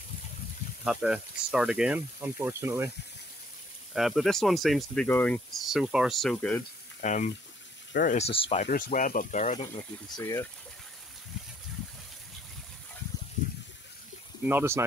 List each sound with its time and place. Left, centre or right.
0.8 s speech: centre
3.9 s speech: centre
7.0 s speech: left
10.1 s speech: centre
14.5 s speech: centre